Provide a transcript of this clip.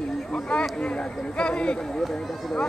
Otra vez.